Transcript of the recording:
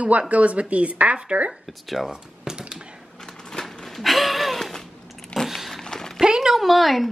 What goes with these after. It's Jell-O. Pay no mind.